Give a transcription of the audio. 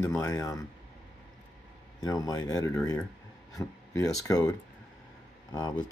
To my, you know, my editor here, VS Code, with